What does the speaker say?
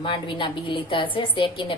માંડવીના બી લીધા છે, શેકીને.